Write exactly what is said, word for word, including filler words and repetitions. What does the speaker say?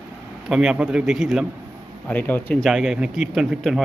তো আমি আপনাদের দেখিয়ে দিলাম। আর এটা হচ্ছে জায়গা, এখানে কীর্তন ফীর্তন হয়।